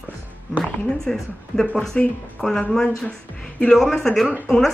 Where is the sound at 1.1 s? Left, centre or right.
Centre.